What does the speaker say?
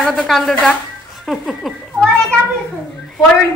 দেখো তো কাণ্ডটা।